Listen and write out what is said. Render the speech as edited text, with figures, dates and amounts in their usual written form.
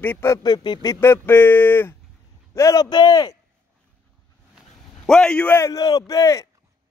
Beep, boop, boop, beep, beep, boop, boop. Little bit. Where you at, little bit?